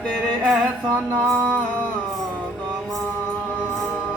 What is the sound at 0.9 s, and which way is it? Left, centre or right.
Mantra, centre.